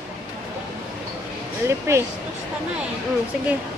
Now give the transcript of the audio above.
Alipi. Bastos ka na eh. Sige.